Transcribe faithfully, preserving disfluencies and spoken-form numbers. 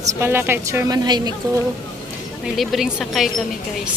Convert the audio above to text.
Pala kay Chairman Jaime ko. May libreng sakay kami, guys.